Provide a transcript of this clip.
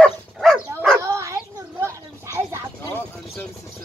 ده هو عايزني الرعب مش عايز عبد. أنا سايب السلسلة.